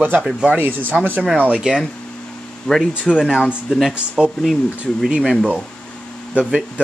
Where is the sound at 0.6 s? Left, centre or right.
Right.